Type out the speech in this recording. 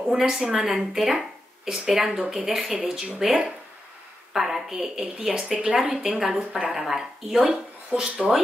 Una semana entera esperando que deje de llover para que el día esté claro y tenga luz para grabar. Y hoy, justo hoy,